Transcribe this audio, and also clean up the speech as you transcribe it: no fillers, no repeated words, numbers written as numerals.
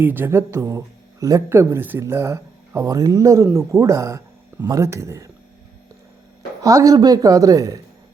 ಈ ಜಗತ್ತು ಲೆಕ್ಕವಿರಿಸಿಲ್ಲ, ಅವರೆಲ್ಲರನ್ನೂ ಕೂಡ ಮರೆತಿದೆ. ಹಾಗಿರಬೇಕಾದ್ರೆ.